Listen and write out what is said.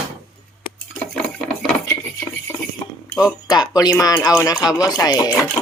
ก็กะปริมาณเอานะครับ ว่าใส่